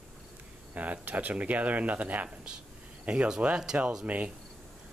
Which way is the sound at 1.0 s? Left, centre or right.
Right.